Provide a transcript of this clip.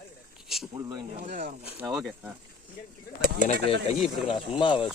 Okay. எனக்கு கை இப்படி, நான் சும்மா.